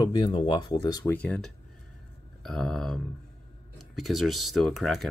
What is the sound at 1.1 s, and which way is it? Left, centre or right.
Speech, centre.